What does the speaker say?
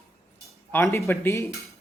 Andipatti.